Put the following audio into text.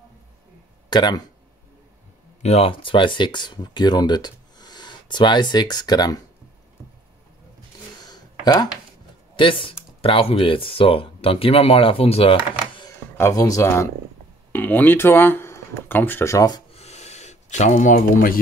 Gramm. Ja, 2,6 gerundet. 2,6 Gramm. Ja, das brauchen wir jetzt. So, dann gehen wir mal auf unseren Monitor. Komm, steh scharf. Schauen wir mal, wo wir hier